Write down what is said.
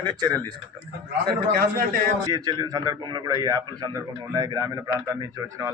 చర్యలు తీసుకుంటాం. చెల్లిన సందర్భంలో కూడా ఈ యాప్ల సందర్భంగా ఉన్నాయి. గ్రామీణ ప్రాంతాల నుంచి వచ్చిన.